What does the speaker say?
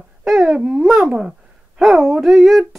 Hey, mama, how do you